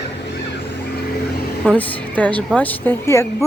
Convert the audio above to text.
Ось теж бачите, як.